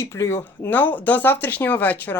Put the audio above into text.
Ну, до завтрашнього вечора.